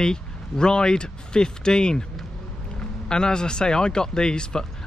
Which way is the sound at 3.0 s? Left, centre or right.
Left.